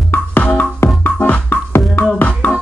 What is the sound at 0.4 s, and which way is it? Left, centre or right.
Music, left.